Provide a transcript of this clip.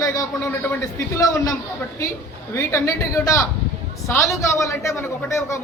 కాకుండా ఉన్నటువంటి స్థితిలో ఉన్నాం. కాబట్టి వీటన్నిటి కూడా సాల్వ్ కావాలంటే మనకు ఒకటే ఒక.